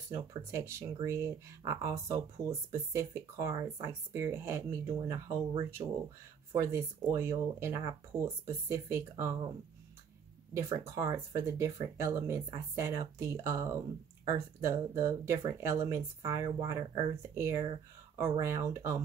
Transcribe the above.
Protection grid. I also pulled specific cards, like Spirit had me doing a whole ritual for this oil, and I pulled specific different cards for the different elements. I set up the earth, the different elements, fire, water, earth, air, around.